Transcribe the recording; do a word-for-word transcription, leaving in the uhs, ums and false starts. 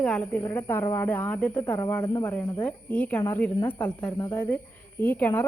കാലത്ത് ഇവരുടെ തറവാട്, ആദ്യത്തെ തറവാടെന്ന് പറയണത് ഈ കിണറിരുന്ന സ്ഥലത്തായിരുന്നു. അതായത് ഈ കിണർ.